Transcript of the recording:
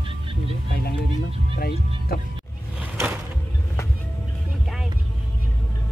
នេះទៅឡើងលើនេះមកត្រីកឹប ក្អែប។